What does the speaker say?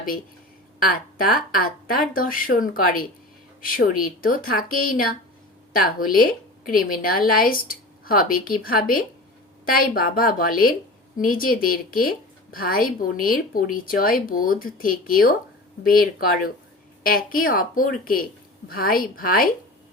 আত্মা আত্মার দর্শন করে, শরীর তো থাকেই না, তাহলে ক্রিমিনালাইজড হবে কিভাবে? তাই বাবা বলেন, নিজেদেরকে ভাই বোনের পরিচয় বোধ থেকেও বের করো, একে অপরকে ভাই ভাই।